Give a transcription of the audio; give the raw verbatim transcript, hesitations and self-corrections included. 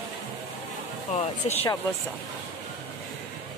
Oh, it's a shop also.